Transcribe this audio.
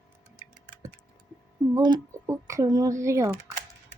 Bu kırmızı yok.